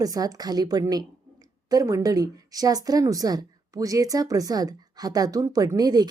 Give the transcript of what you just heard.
प्रसाद खाली पडणे. तर मंडळी, शास्त्रानुसार पूजेचा प्रसाद हातातून पडणे देखील.